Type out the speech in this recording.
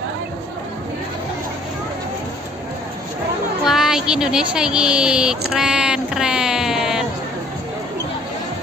Wah, iki Indonesia iki keren, keren.